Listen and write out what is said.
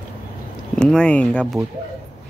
Ncenga bhuti.